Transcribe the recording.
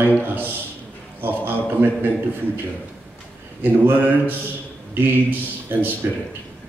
Remind us of our commitment to future in words, deeds, and spirit.